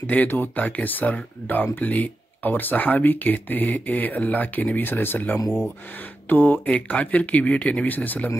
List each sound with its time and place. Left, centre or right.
0.0 s speech: left